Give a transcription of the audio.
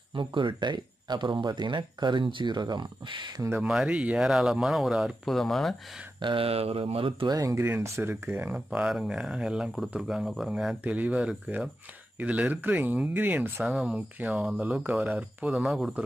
முக்குருட்டை, அப்புறம் பார்த்தீங்கன்னா கருஞ்சீரகம். இந்த மாதிரி ஏராளமான ஒரு அற்புதமான ஒரு மருத்துவ இன்க்ரீடியன்ட்ஸ் இருக்குது. அங்கே பாருங்கள், எல்லாம் கொடுத்துருக்காங்க பாருங்கள், தெளிவாக இருக்குது. இதில் இருக்கிற இன்க்ரீடியன்ட்ஸ் தாங்க முக்கியம். அந்தளவுக்கு அவர் அற்புதமாக கொடுத்துருக்காங்க.